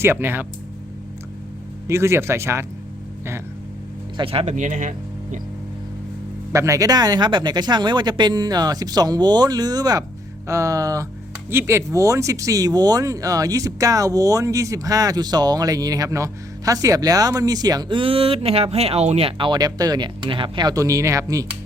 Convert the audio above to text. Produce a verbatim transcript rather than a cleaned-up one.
สียบนะครับ นี่คือเสียบสายชาร์จนะฮะ สายชาร์จแบบนี้นะฮะเนี่ย แบบไหนก็ได้นะครับ แบบไหนก็ช่างไม่ว่าจะเป็นเอ่อสิบสอง โวลต์หรือแบบเอ่อยี่สิบเอ็ด โวลต์ สิบสี่ โวลต์เอ่อยี่สิบเก้า โวลต์ ยี่สิบห้าจุดสอง อะไรอย่างนี้นะครับเนาะถ้าเสียบแล้วมันมีเสียงอืดนะครับ ให้เอาเนี่ยเอาอะแดปเตอร์เนี่ยนะครับให้เอาตัวนี้นะครับนี่